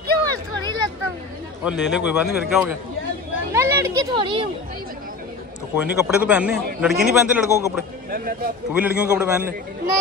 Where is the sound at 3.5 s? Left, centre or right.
Centre.